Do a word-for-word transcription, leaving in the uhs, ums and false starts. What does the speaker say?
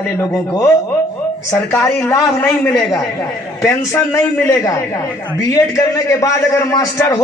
लोगों को सरकारी लाभ नहीं मिलेगा, पेंशन नहीं मिलेगा। बीएड करने के बाद अगर मास्टर हो।